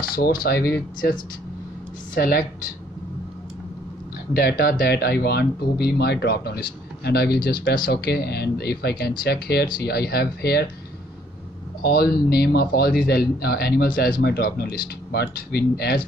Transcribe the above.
Source, I will just select data that I want to be my drop down list, and I will just press OK. And if I can check here, see I have here all name of all these animals as my drop down list. But as